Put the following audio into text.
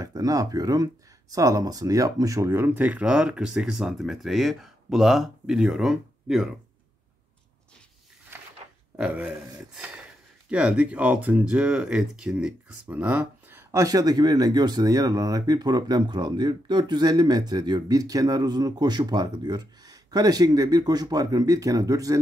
Da ne yapıyorum? Sağlamasını yapmış oluyorum. Tekrar 48 santimetreyi bulabiliyorum diyorum. Evet. Geldik 6. etkinlik kısmına. Aşağıdaki verilen görselden yararlanarak bir problem kuralım diyor. 450 metre diyor. Bir kenar uzunluğu koşu parkı diyor. Kare şeklinde bir koşu parkının bir kenarı 450